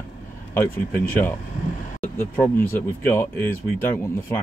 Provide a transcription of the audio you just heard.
hopefully pin sharp. But the problems that we've got is we don't want the flash.